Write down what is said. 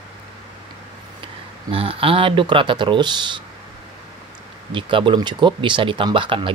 Nah, aduk rata terus. Jika belum cukup bisa ditambahkan lagi.